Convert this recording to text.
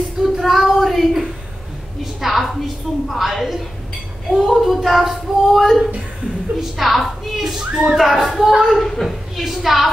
Bist du traurig? Ich darf nicht zum Ball. Oh, du darfst wohl. Ich darf nicht. Du darfst wohl. Ich darf.